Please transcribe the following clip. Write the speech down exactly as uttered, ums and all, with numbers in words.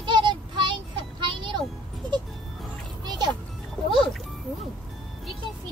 Get a pine, pine needle. Here you go. Ooh, ooh. You can see.